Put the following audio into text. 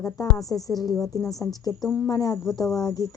ಆಸೆ ಸೀರಿಯಲ್ ಇವತ್ತಿನ ಸಂಚಿಕೆ ತುಂಬಾ ಅದ್ಭುತವಾಗಿ.